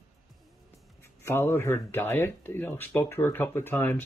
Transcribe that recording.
Followed her diet, spoke to her a couple of times.